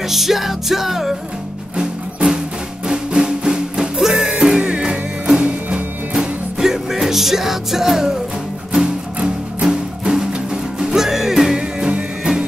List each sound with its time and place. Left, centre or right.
0.1 s music: centre
1.8 s music: right
6.6 s music: centre
9.2 s music: right
10.0 s music: centre